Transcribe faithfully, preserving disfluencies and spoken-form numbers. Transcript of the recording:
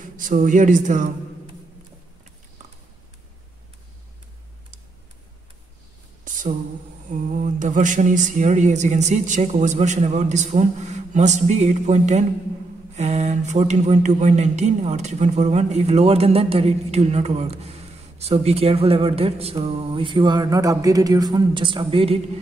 So here is the so the version is here. As you can see, check O S version about this phone must be eight point ten and fourteen point two point nineteen or three point four one. If lower than that, then it, it will not work. So be careful about that. So if you are not updated your phone, just update it.